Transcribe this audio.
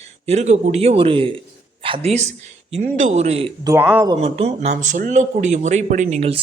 இருக்கக்கூடிய ஒரு ஹதீஸ். இந்த ஒரு துஆவை மட்டும் நாம் சொல்லக்கூடிய முறைப்படி நீங்கள்.